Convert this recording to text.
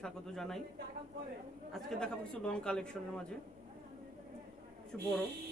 স্বাগত জানাই। আজকে দেখাবো কিছু লং কালেকশনের মাঝে, কিছু বড়।